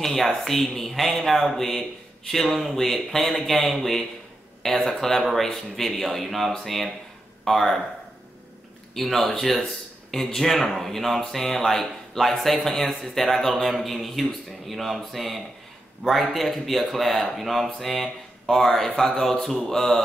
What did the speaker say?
Can y'all see me hanging out with, chilling with, playing a game with as a collaboration video, you know what I'm saying? Or, you know, just in general, you know what I'm saying? Like say for instance that I go to Lamborghini Houston, you know what I'm saying? Right there could be a collab, you know what I'm saying? Or if I go to